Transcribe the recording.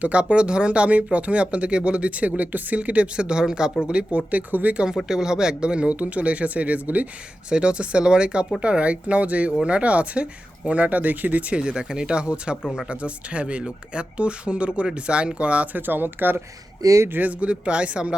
তো কাপড়ের ধরনটা আমি প্রথমে আপনাদেরকে বলে দিচ্ছি, এগুলো একটু সিল্কি টাইপসের ধরন, কাপড়গুলি পরতে খুবই কমফোর্টেবল হবে, একদমই নতুন চলে এসেছে এই ড্রেসগুলি। সো এটা হচ্ছে সালোয়ারের কাপড়টা। রাইট now যে ওড়নাটা আছে ওড়নাটা দেখিয়ে দিচ্ছি। এই যে দেখেন, এটা হচ্ছে আপনার ওড়নাটা, just have a look, এত সুন্দর করে ডিজাইন করা আছে, চমৎকার। এই ড্রেসগুলির প্রাইস আমরা